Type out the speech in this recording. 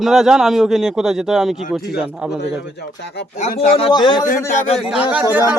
আপনারা যান, আমি ওকে নিয়ে কোথায় যেতে হয় আমি কি করছি যান আপনাদের কাছে। এখন ও আমাদের সাথে যাবে, টাকা দে।